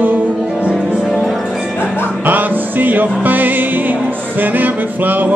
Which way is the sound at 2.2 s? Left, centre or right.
Right.